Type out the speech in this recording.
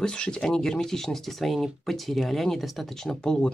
Высушить они герметичности своей не потеряли, они достаточно плотные.